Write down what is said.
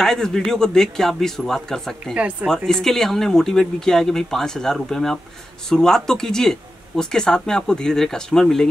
शायद इस वीडियो को देख के आप भी शुरुआत कर सकते हैं। और इसके लिए हमने मोटिवेट भी किया है कि भाई 5000 रुपये में आप शुरुआत तो कीजिए, उसके साथ में आपको धीरे धीरे कस्टमर मिलेंगे।